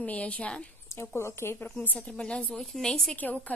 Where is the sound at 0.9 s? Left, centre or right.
Left.